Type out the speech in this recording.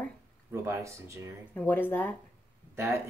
Robotics engineering. And what is that? That